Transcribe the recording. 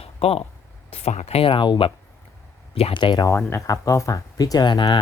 ก็ฝากให้เราแบบ อย่าใจร้อนนะครับ ก็ฝากพิจารณา